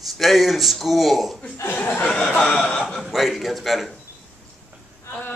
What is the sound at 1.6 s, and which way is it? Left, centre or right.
Speech, left.